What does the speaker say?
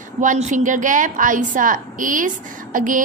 One finger gap, Isa is, again.